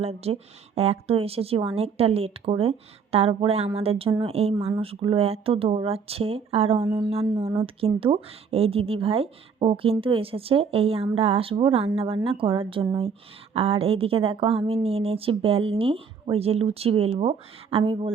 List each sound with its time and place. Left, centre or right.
0.0 s speech: right